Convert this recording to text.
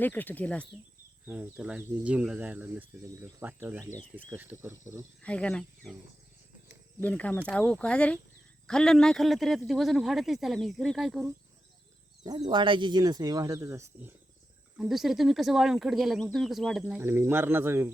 लई कष्ट केलं असतं. हो, तुला जिमला जायला नसतं जमलं, पातळ झाली असतीस कष्ट करू करू. आहे का नाही? हो. बिनकामाचं अहो काय जरी खाल्लं नाही खाल्लं तरी आता ते वजन वाढतच त्याला, मी तरी काय करू? नाही, वाढायची जिनस आहे, वाढतच असते. आणि दुसरे तुम्ही कसं वाळून खट गेलात, मग तुम्ही कसं वाढत नाही? आणि मी मरणाचं.